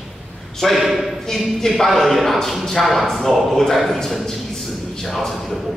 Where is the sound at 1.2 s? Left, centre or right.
Centre.